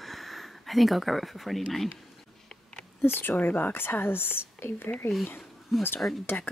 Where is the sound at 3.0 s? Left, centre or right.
Left.